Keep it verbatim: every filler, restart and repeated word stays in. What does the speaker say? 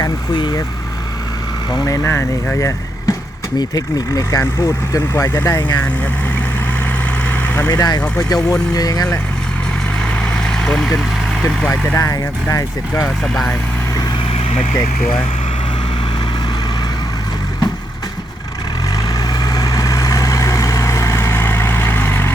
การคุยครับ ของในหน้านี่เขาจะ มีเทคนิคในการพูดจนกว่าจะได้งานครับ ถ้าไม่ได้เขาก็จะวนอยู่อย่างนั้นแหละ วนจนจนกว่าจะได้ครับ ได้เสร็จก็สบาย มาแจกตัว